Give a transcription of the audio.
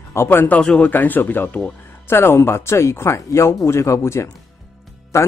啊，不然到时候会干涉比较多。再来，我们把这一块腰部这块部件单。